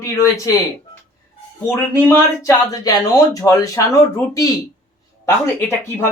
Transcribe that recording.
রয়েছে। পূর্ণিমার চাঁদ যেন ঝলসানো রুটি। তাহলে এটা কিভাবে?